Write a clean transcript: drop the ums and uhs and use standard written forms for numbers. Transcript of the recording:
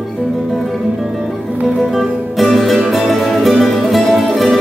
(no speech)